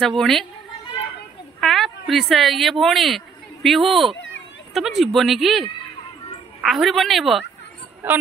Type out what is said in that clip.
ଭଉଣୀ, ହଁ ପ୍ରିସା, ଇଏ ଭଉଣୀ ପିହୁ, ତମେ ଯିବନି କି? ଆହୁରି ବନେଇବ?